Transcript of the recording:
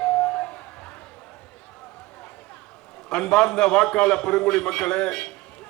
அன்பார்ந்த வாக்காளர் பெருங்குடி மக்களே,